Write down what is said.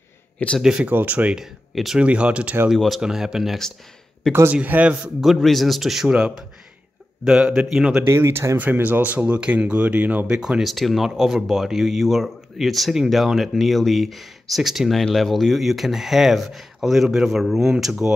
It's a difficult trade. It's really hard to tell you what's going to happen next because you have good reasons to shoot up. The daily time frame is also looking good. You know, Bitcoin is still not overbought. You're sitting down at nearly 69 level. You can have a little bit of a room to go.